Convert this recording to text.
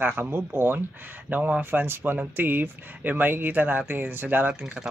Nakaka-move on ng mga fans po ng Tape, eh makikita natin sa darating.